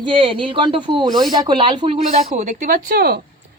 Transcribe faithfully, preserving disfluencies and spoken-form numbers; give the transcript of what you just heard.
যে নীলকণ্ঠ ফুল, ওই দেখো লাল ফুলগুলো দেখো, দেখতে পাচ্ছ?